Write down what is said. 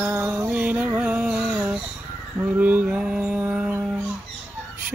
வேலவா முருகா.